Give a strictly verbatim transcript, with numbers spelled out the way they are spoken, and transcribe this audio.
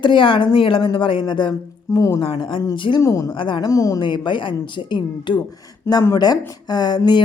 എത്രയാണ് നീളം എന്ന് പറയുന്നത്? മൂന്നാണ്. അഞ്ചിൽ മൂന്ന്, അതാണ് മൂന്ന് ബൈ അഞ്ച് ഇൻറ്റു നമ്മുടെ നീളം.